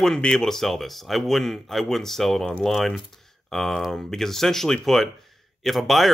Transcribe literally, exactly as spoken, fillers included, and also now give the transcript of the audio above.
Wouldn't be able to sell this. I wouldn't, I wouldn't sell it online, um, because essentially put, if a buyer